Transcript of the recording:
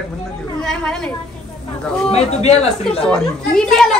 नाही, मला नाही. नाही, तू बेला स्त्रीला. मी बेला.